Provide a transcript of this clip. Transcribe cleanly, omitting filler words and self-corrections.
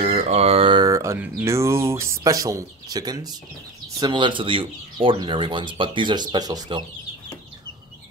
There are a new special chickens, similar to the ordinary ones, but these are special still.